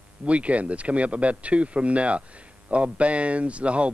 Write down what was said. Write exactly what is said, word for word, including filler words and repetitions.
Weekend that's coming up about two from now. Our bands, the whole.